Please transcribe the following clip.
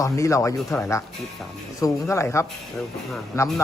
ตอนนี้เราอายุเท่าไหร่ละ 23 ครับ สูงเท่าไหร่ครับ 165 ครับ น้ำหนัก